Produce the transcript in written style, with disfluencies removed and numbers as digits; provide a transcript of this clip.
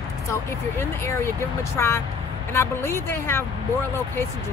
So if you're in the area, give them a try. And I believe they have more locations.